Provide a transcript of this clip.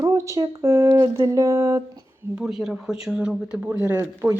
Сирочок для бургерів. Хочу зробити бургери. По